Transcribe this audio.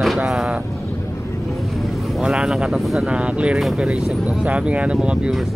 At wala nang katapusan na clearing operation to. Sabi nga ng mga viewers.